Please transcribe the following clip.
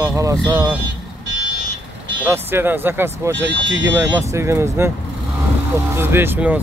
Xohlasa Rossiyadan zakaz bo'yicha 2 20 masterimizni 35 million.